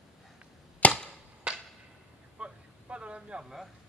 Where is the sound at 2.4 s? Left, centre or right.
Right.